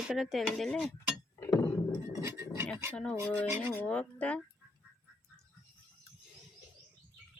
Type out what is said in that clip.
ভিতরে তেল দিলে এখনও হয়নি, হোক তা।